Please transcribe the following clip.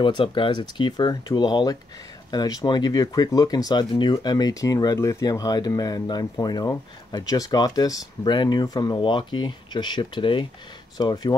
What's up guys, it's Kiefer, Toolaholic, and I just want to give you a quick look inside the new M18 REDLITHIUM High Demand 9.0. I just got this, brand new from Milwaukee, just shipped today. So if you